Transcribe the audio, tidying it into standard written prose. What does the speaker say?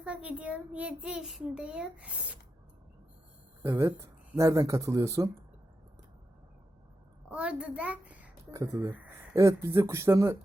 Gidiyorum. 7 yaşındayım. Evet. Nereden katılıyorsun? Orada da Katılıyorum. Evet, bize kuşlarını.